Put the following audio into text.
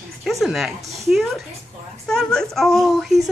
Isn't that cute? That looks, oh, he's